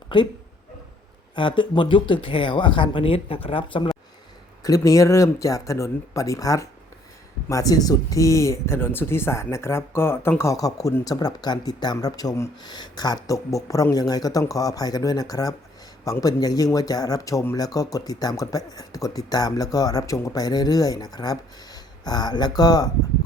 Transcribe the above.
คลิป หมดยุคตึกแถวอาคารพาณิชย์นะครับสำหรับ คลิปนี้เริ่มจากถนนปฏิพัฒน์ มาสิ้นสุดที่ถนนสุทธิสารนะครับ ก็ต้องขอขอบคุณสำหรับการติดตามรับชม ขาดตกบกพร่องยังไงก็ต้องขออภัยกันด้วยนะครับ หวังเป็นอย่างยิ่งว่าจะรับชมแล้วก็กดติดตามกันไปกดติดตามแล้วก็รับชมกันไปเรื่อยๆนะครับ แล้วก็